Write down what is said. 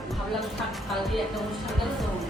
ভাবলাম থাক, কালকে একটা অনুষ্ঠান গেল তো।